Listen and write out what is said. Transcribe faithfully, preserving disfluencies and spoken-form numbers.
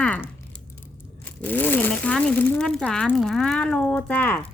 โอ้เห็นไหมคะนี่เพื่อนๆจ๋านี่ห้าโลจ้า